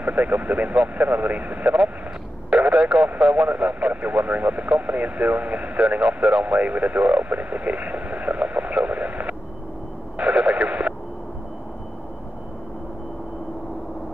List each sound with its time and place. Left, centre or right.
0.0 s speech: right
2.5 s radio: right